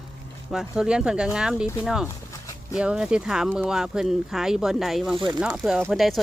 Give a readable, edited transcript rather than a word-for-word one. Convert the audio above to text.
ว่าทุเรียนเพิ่นก็งามดีพี่น้อง เดี๋ยวจะถามมึงว่าเพิ่นขายอยู่บ่อนใดบางเพิ่นเนาะเผื่อว่าเพิ่นได้ส